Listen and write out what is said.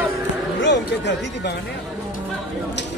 Bro, dadi timbangane.